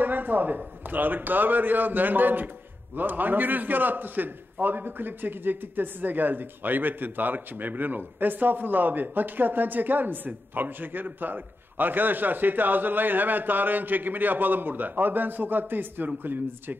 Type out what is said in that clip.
Levent abi. Tarık ne haber ya? Nereden çıktın? Ulan hangi Nasılsın? rüzgar attı seni? Abi bir klip çekecektik de size geldik. Ayıp ettin Tarık'cığım, emrin olur. Estağfurullah abi. Hakikaten çeker misin? Tabii çekerim Tarık. Arkadaşlar seti hazırlayın, hemen Tarık'ın çekimini yapalım burada. Abi ben sokakta istiyorum klibimizi çek.